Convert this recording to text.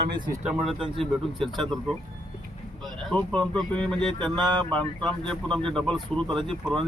आम्ही शिष्टमंडळ त्यांची भेटून चर्चा करतो. तोपर्यंत तुम्ही म्हणजे त्यांना बांधकाम जे पुन्हा म्हणजे डबल सुरू करायची परवानगी.